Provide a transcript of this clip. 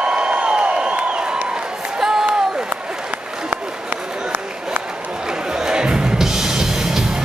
Skål!